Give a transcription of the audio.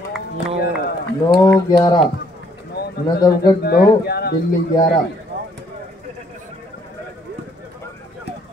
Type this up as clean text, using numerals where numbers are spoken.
9-11, Najafgarh 9, Delhi 11।